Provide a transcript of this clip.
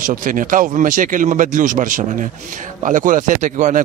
الشوط الثاني لقاو في مشاكل، ما بدلوش برشا معناها على كره ثابتة.